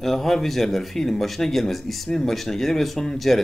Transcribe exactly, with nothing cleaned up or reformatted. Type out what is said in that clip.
E, harfi cerler fiilin başına gelmez. İsmin başına gelir ve sonunu cer.